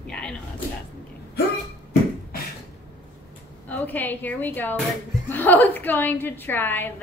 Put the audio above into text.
Yeah, I know, that's what I was thinking. Okay, here we go. We're both going to try.